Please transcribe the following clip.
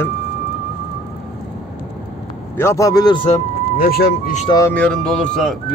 Yapabilirsem, neşem, iştahım yerinde olursa.